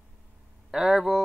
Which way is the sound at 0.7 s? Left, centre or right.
Centre.